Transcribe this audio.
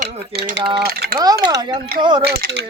రుచిరా రామ, ఎంతో రుచి.